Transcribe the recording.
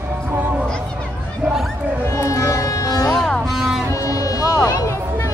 რა? ხო.